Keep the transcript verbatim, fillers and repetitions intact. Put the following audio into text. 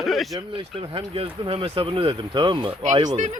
Cemile işte hem gezdim hem hesabını dedim, tamam mı? O ayıp olur. Eniştemi.